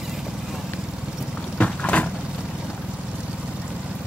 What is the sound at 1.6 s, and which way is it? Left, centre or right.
Cupboard open or close, left.